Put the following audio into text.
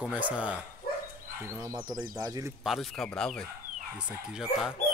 Começa a pegar uma maturidade, ele para de ficar bravo, velho. Isso aqui já tá.